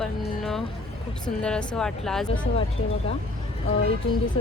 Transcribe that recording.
पण खूप सुंदर असं वाटलं आज, असं वाटते बघा. इथून दिसत.